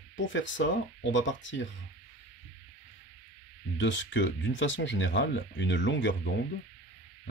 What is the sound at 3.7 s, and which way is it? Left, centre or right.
Speech, left.